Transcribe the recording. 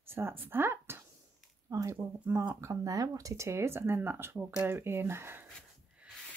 So that's that. I will mark on there what it is, and then that will go in.